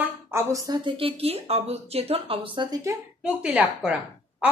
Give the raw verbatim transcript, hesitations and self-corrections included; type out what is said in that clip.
অবস্থা থেকে কি অবচেতন অবস্থা থেকে মুক্তি লাভ করা।